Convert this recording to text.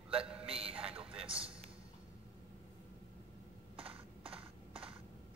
Let me handle this.